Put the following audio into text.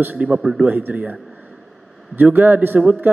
52 Hijriah. Juga disebutkan.